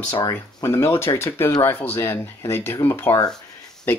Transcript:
When the military took those rifles in and they took them apart, they